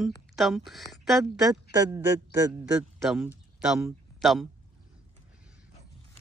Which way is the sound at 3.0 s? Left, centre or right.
Centre.